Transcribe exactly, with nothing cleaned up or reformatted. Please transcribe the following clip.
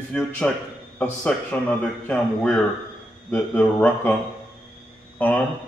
If you check a section of the cam where the, the rocker arm.